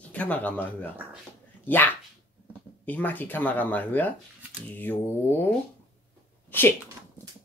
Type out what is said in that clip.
Die Kamera mal höher. Ja! Ich mach die Kamera mal höher. Jo. Schick.